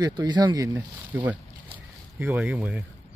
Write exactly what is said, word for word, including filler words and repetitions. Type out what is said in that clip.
이게 또 이상한 게 있네. 이거 봐요. 이거 봐요. 이거 뭐예요?